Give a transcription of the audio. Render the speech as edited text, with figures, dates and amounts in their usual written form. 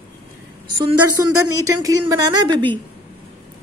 सुंदर सुंदर neat and clean बनाना है बेबी।